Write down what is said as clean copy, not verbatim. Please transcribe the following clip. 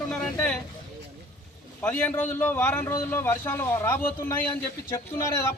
ఉన్నారంటే 15 రోజుల్లో, వారం రోజుల్లో వర్షాలు రాబోతున్నాయి అని చెప్పి చెప్తున్నారే తప్ప.